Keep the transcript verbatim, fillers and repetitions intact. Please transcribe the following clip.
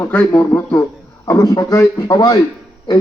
সবাই মর্মাহত, আমরা সবাই সবাই।